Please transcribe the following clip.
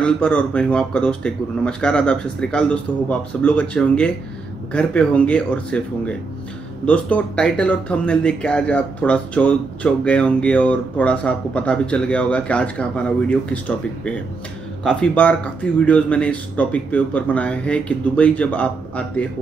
Channel पर और मैं हूं आपका दोस्त टेक गुरु। नमस्कार, आदाब, सत श्री अकाल दोस्तों। होप आप सब लोग अच्छे होंगे, घर पे होंगे और सेफ होंगे। दोस्तों, टाइटल और थंबनेल देख के आज आप थोड़ा चौंक गए होंगे और थोड़ा सा आपको पता भी चल गया होगा कि आज का हमारा वीडियो किस टॉपिक पे है। काफ़ी बार काफ़ी वीडियोस मैंने इस टॉपिक पे ऊपर बनाए हैं कि दुबई जब आप आते हो।